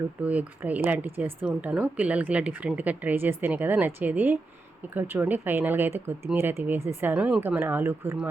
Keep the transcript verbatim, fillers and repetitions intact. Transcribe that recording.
Egg fry ఇలాంటివి చేస్తూ ఉంటాను. పిల్లలకి ఇలా డిఫరెంట్గా ట్రై చేస్తేనే కదా నచ్చేది. ఇక్కడ చూడండి, ఫైనల్గా అయితే కొత్తిమీర అయితే వేసేసాను. ఇంకా మన ఆలు కుర్మా.